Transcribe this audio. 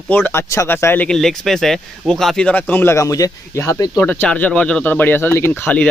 Support अच्छा खासा है, लेकिन लेग स्पेस है वो काफ़ी ज़रा कम लगा मुझे। यहाँ पे थोड़ा चार्जर वार्जर होता था बढ़िया सा, लेकिन खाली।